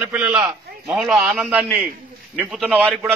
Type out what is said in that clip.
పిల్లల మొహంలో ఆనందాన్ని నింపుతున్న వారికి కూడా.